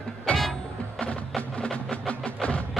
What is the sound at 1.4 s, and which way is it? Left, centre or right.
Music, left.